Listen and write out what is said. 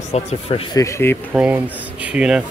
Lots of fresh fish here, prawns, tuna.